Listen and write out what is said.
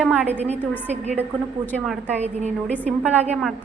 ಮಾಡಿದ್ದೀನಿ. ತುಳಸಿ ಗಿಡಕ್ಕೂ ಪೂಜೆ ಮಾಡ್ತಾ ಇದ್ದೀನಿ ನೋಡಿ. ಸಿಂಪಲಾಗೇ ಮಾಡ್ತಾ.